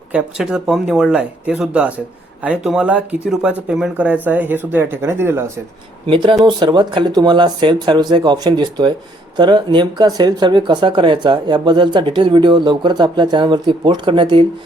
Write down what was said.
कॅपॅसिटीचा pump निवडला आहे ते सुद्धा असेल आणि तुम्हाला किती रुपयाचं पेमेंट करायचं आहे हे सुद्धा या ठिकाणी दिलेलं असेल. मित्रांनो, सर्वात खाली तुम्हाला सेल्फ सर्व्हिसचा एक ऑप्शन दिसतोय. तर नेमका सेल्फ सर्व्हिस कसा करायचा याबद्दलचा डिटेल व्हिडिओ लवकरच आपल्या चॅनलवरती पोस्ट करण्यात येईल.